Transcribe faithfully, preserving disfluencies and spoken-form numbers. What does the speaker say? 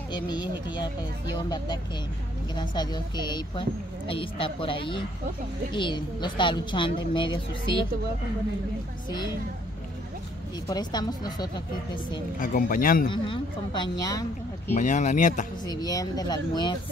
Es mi hija que ya falleció, ¿verdad? Que gracias a Dios que ella, pues, ahí está por ahí y lo está luchando en medio de sus hijos. Sí. Y por eso estamos nosotros aquí presentes. Acompañando. Uh-huh, acompañando. Aquí, acompañando a la nieta. Recibiendo el almuerzo.